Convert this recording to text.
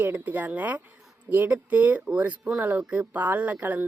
எடுத்துக்காங்க. எடுத்து ஒரு ஸ்பூன் அளவுக்கு பாலில் கலந்து.